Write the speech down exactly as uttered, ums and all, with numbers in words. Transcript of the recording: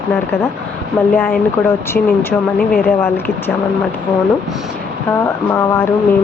కదా, మళ్ళీ ఆయన కూడా వచ్చి నించోమని వేరే వాళ్ళకి ఇచ్చామన్నమాట ఫోను. మా వారు మేము.